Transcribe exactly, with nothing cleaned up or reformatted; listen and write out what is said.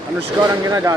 Anushka और अंकिता जा।